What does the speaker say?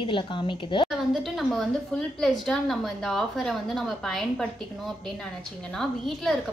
இதில் காமிக்குது. வந்துட்டு நம்ம வந்து ஃபுல் பிளெஜ்டாக நம்ம இந்த ஆஃபரை வந்து நம்ம பயன்படுத்திக்கணும் அப்படின்னு நினச்சிங்கன்னா வீட்டில் இருக்க